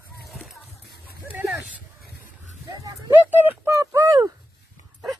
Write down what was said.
Papa.